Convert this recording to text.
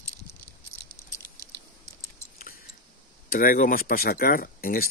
Traigo más para sacar. En este